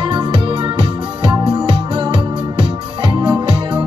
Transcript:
Tengo.